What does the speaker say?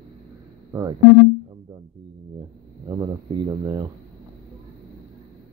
Alright, guys, I'm done teasing you. I'm gonna feed them now.